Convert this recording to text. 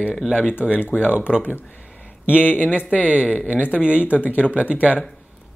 El hábito del cuidado propio. Y en este videíto te quiero platicar.